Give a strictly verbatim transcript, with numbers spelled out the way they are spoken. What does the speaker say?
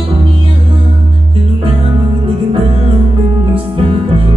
Niala, lelungamu nigendelo memusnah.